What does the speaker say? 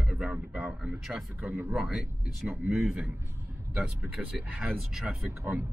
A roundabout and the traffic on the right, it's not moving. That's because it has traffic on